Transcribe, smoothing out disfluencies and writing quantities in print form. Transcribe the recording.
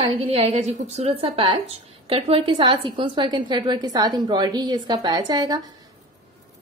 के लिए आएगा जी खूबसूरत सा patch, cut work के साथ, sequence work and thread work के साथ एम्ब्रॉयडरी, ये इसका पैच आएगा।